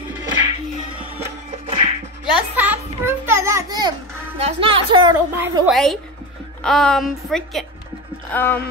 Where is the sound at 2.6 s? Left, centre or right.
Centre.